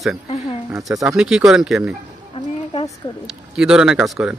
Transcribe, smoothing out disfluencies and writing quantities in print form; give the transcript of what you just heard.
হ্যাঁ। আচ্ছা আচ্ছা, আপনি কি করেন কি এমনি? আমি কাজ করি। কি ধরনের কাজ করেন?